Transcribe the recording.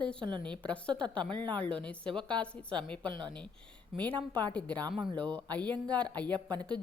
భారతదేశంలోని ప్రస్తుత తమిళనాడులోని శివకాశి సమీపంలోని మీనంపాటి గ్రామంలో అయ్యంగార్ అయ్యప్పన్కు